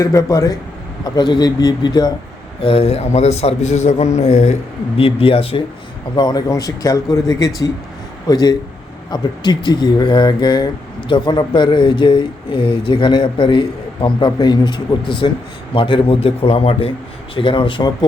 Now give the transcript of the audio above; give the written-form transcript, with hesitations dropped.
ব্যাপারে আপনার যদি বিএফডিটা আমাদের সার্ভিসে যখন বিএফডি আসে, আমরা অনেক অংশে খেয়াল করে দেখেছি ওই যে আপনার টিকটিকি যখন আপনার এই যে যেখানে আপনার এই পাম্পটা আপনি ইনস্টল করতেছেন মাঠের মধ্যে খোলা মাঠে, সেখানে অনেক সময়।